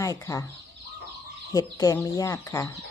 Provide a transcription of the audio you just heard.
ายๆค่ะ เห็ดแกงไม่ยากค่ะ